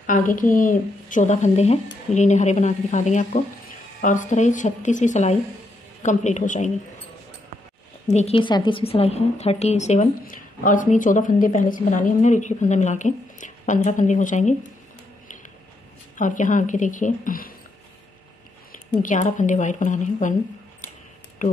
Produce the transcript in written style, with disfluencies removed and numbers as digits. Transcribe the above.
आगे के 14 फंदे हैं, ये इन्हें हरे बना के दिखा देंगे आपको। और इस तरह ये 36वीं सिलाई कंप्लीट हो जाएगी। देखिए 37वीं सिलाई है 37, और इसमें 14 फंदे पहले से बना लिए हमने, और एक ही फंदा मिला के 15 फंदे हो जाएंगे। और यहाँ आगे देखिए 11 फंदे वाइट बनाने हैं, 1 2।